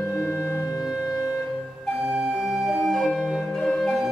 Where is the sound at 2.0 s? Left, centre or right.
Centre.